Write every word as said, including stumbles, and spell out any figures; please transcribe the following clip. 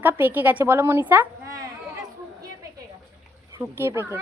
পেকে গেছে বলো মনীষা? শুকিয়ে পেকে।